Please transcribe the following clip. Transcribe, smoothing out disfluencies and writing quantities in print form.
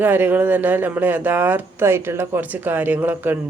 കാര്യങ്ങൾ തന്നെ നമ്മൾ യഥാർത്ഥമായിട്ടുള്ള കുറച്ച് കാര്യങ്ങളൊക്കെ ഉണ്ട്.